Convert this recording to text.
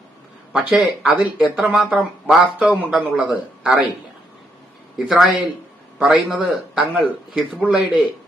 പക്ഷേ അതിൽ എത്രമാത്രം വാസ്തവമുണ്ടെന്നുള്ളത് അറിയില്ല. ഇസ്രായേൽ പറയുന്നത് തങ്ങൾ ഹിസ്ബുള്ളയുടെ